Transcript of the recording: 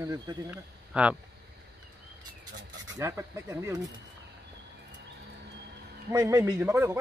เลยจะจริงนะ ครับ ยาแป๊กอย่างเดียวนี่ ไม่มีมาก็เรียกว่า